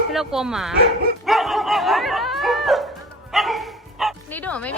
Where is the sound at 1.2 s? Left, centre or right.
Centre.